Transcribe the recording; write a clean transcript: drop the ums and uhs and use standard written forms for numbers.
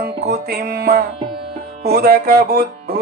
Mankutimma. ಉದಕ.